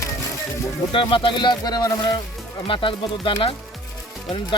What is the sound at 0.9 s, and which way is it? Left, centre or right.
Speech, left.